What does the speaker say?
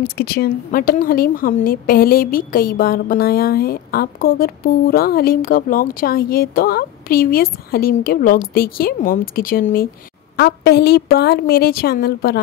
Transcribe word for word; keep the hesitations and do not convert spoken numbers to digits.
Kitchen. Mutton haleem हमने पहले भी कई बार बनाया है। आपको अगर पूरा हलीम का व्लॉग चाहिए तो आप प्रीवियस हलीम के व्लॉग्स देखिए मॉम्स किचन में। आप पहली बार मेरे चैनल पर।